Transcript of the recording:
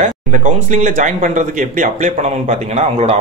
இந்த கவுன்சிலிங்ல ஜாயின் பண்றதுக்கு எப்படி அப்ளை பண்ணணும்னு பாத்தீங்கன்னா, உங்களோட